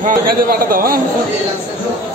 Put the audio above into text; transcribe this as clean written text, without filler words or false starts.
হ্যাঁ, কাজে পাঠা দাও। হ্যাঁ।